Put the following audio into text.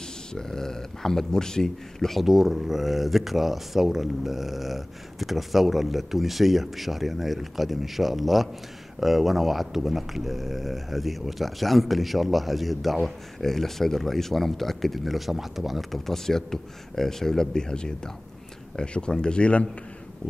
محمد مرسي لحضور ذكرى الثورة التونسية في شهر يناير القادم إن شاء الله. وأنا وعدت بنقل هذه، وسأنقل إن شاء الله هذه الدعوة إلى السيد الرئيس، وأنا متأكد أن لو سمحت طبعا ارتباطات سيادته سيلبي هذه الدعوة. شكرا جزيلا.